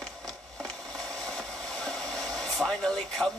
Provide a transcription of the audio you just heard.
Finally come.